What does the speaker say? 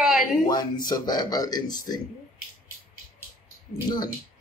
Run. One survival instinct. None.